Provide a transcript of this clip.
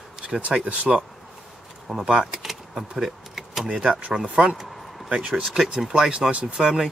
Just going to take the slot on the back and put it on the adapter on the front. Make sure it's clicked in place nice and firmly.